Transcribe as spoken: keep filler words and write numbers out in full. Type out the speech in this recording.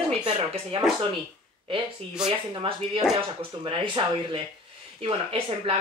Es mi perro, que se llama Sony, ¿eh? Si voy haciendo más vídeos ya os acostumbraréis a oírle. Y bueno, es en plan